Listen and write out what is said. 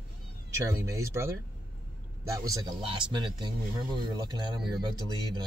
Charlie May's brother. That was like a last minute thing. Remember we were looking at him, we were about to leave, and